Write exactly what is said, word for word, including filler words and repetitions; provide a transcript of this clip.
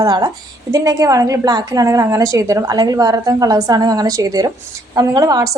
ഇതിന്റെയൊക്കെ വേണമെങ്കിൽ ബ്ലാക്കിലാണെങ്കിൽ അങ്ങനെ ചെയ്തു തരും, അല്ലെങ്കിൽ വേറെ ഏതെങ്കിലും കളേഴ്സ് ആണെങ്കിൽ അങ്ങനെ ചെയ്തു തരും. നിങ്ങൾ വാട്സപ്പ്.